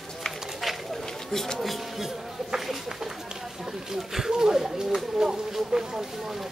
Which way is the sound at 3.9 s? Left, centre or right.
Centre.